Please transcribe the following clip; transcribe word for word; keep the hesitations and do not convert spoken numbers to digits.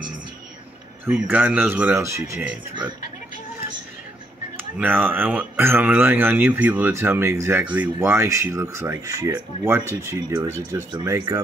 Who God knows what else she changed, but now I want, I'm relying on you people to tell me exactly why she looks like shit. What did she do? Is it just a makeup?